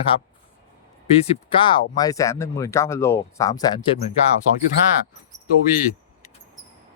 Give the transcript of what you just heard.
นะครับ ปี 19 ไมล์119,000 โล 379,000 2.5 ตัว V.